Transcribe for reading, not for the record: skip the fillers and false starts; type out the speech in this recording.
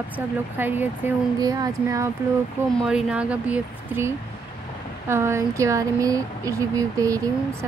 आप सब लोग खैरियत से होंगे। आज मैं आप लोगों को मोरिनागा BF3 के बारे में रिव्यू दे रही हूँ।